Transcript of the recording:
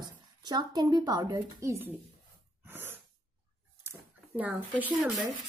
Chalk can be powdered easily. Now question number